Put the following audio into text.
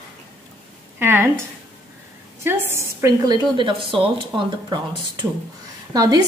And just sprinkle a little bit of salt on the prawns too. Now these